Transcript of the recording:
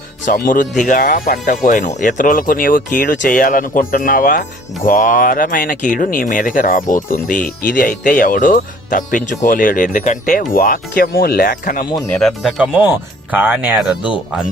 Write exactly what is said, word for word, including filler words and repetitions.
సమృద్ధిగా పంట కోయను. ఇతరులకు నీవు కీడు చేయాలనుకుంటున్నావా? ఘోరమైన కీడు నీ మీదకి రాబోతుంది. ఇది అయితే ఎవడు తప్పించుకోలేడు. ఎందుకంటే వాక్యము లేఖనము నిరర్ధకము కానేరదు.